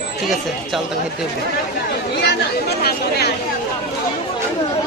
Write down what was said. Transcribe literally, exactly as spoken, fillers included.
ঠিক আছে, চালতা খাইতে হবে।